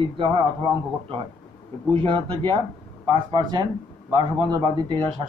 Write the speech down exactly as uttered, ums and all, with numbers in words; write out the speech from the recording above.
দিতে হয় অথবা অঙ্ক করতে হয়। তো পঁচিশ হাজার থেকে পাঁচ পার্সেন্ট বারোশো পঞ্চাশ বাদ দিতে তেইশ হাজার।